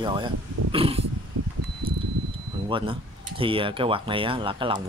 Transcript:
Rồi á, mình quên nữa. Thì cái quạt này á, là cái lòng.